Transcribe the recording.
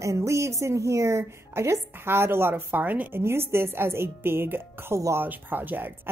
and leaves in here. I just had a lot of fun and used this as a big collage project.